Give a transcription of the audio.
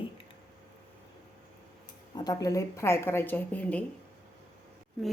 आता आपल्याला फ्राय करायची आहे भेंडी. मी.